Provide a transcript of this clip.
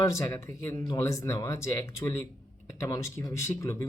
জায়গা থেকে নলেজ নেওয়া যে অ্যাকচুয়ালি একটা মানুষ কীভাবে শিখলো।